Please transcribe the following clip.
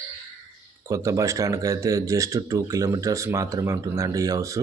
కొత్త బస్ స్టాండ్కి అయితే జస్ట్ 2 కిలోమీటర్స్ మాత్రమే ఉంటుందండి ఈ హౌస్.